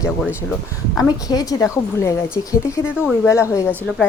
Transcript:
করেছিল। আমি খেয়েছি, দেখো ভুলে গেছি, খেতে খেতে তো ওই বেলা হয়ে গেছিলো প্রায়।